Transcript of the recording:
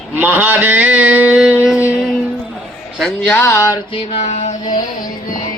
મહાદેવ સંજાર્થિના જય જય.